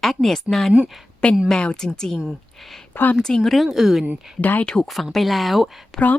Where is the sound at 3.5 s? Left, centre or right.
Centre.